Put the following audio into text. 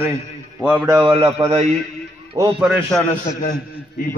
واپڈا والا پدا ای او پریشان اسکہ۔ ای۔